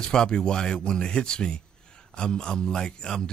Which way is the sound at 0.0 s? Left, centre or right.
Centre.